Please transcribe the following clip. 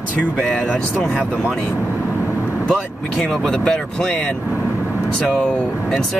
Too bad. I just don't have the money. But we came up with a better plan. So instead